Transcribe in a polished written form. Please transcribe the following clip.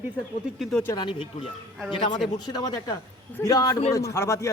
ব্রিটিশের প্রতীক কিন্তু হচ্ছে রানী ভিক্টোরিয়া, যেটা আমাদের মুর্শিদাবাদে একটা বিরাট বড় ঝাড়বাতি।